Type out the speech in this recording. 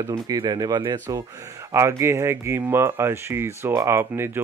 के ही रहने वाले हैं। सो आगे हैं गीमा आशीष। सो आपने जो